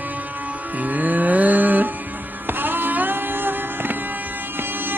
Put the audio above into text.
Yeah.